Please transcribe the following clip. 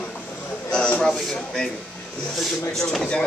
Probably good. Maybe.